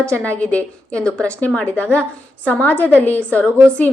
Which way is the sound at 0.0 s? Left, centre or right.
Left.